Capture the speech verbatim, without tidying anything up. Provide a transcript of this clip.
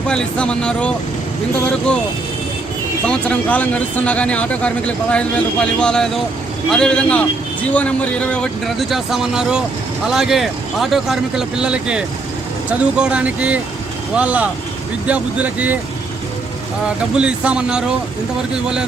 రూపాయలు ఇస్తామన్నారు. ఇంతవరకు సంవత్సరం కాలం గడుస్తున్నా కానీ ఆటో కార్మికులకు పదహైదు వేల రూపాయలు ఇవ్వలేదు. అదేవిధంగా జీవో నెంబర్ ఇరవై ఒకటిని రద్దు చేస్తామన్నారు. అలాగే ఆటో కార్మికుల పిల్లలకి చదువుకోవడానికి, వాళ్ళ విద్యా బుద్ధులకి ఆ, డబ్బులు ఇస్తామన్నారు. ఇంతవరకు ఇవ్వలేదు.